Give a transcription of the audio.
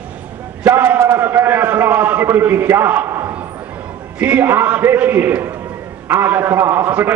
4 बरस पहले असरा हॉस्पिटल की क्या थी आप देखिए, आज असरा हॉस्पिटल।